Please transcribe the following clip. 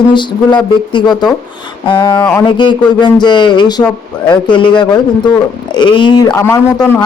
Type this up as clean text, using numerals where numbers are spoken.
জিনিসগুলা ব্যক্তিগত। অনেকেই কইবেন যে এইসব কেলিগা করে, কিন্তু এই আমার মতন।